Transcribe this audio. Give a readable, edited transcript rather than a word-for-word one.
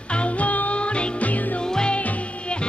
A warning you the way.